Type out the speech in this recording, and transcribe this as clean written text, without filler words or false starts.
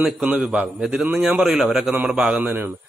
നിൽക്കുന്ന വിഭാഗം, എതിരെന്ന് ഞാൻ പറയില്ല, അവരൊക്കെ നമ്മുടെ ഭാഗം തന്നെയാണ്.